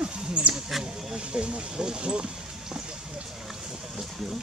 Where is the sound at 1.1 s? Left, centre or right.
Right.